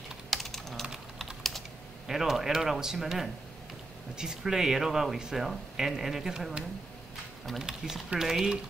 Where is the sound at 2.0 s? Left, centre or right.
Centre.